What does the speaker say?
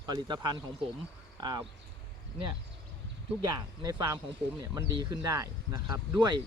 ผลิตภัณฑ์ของผม เนี่ย ทุกอย่างในฟาร์มของผมเนี่ยมันดีขึ้นได้นะครับ ด้วย